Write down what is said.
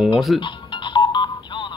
模式。